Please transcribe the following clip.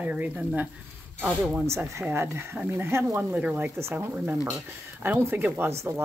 Than the other ones I've had. I mean, I had one litter like this. I don't remember. I don't think it was the